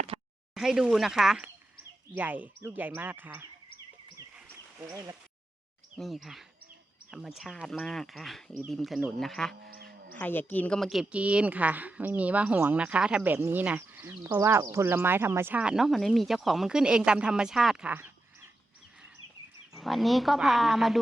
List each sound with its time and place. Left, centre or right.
0.5 s speech: centre
2.1 s speech: right
6.0 s speech: centre
10.2 s a woman's voice: left
10.8 s speech: centre
11.1 s speech: centre
13.2 s speech: right
14.3 s speech: right
14.8 s speech: right
15.7 s speech: centre
19.8 s speech: centre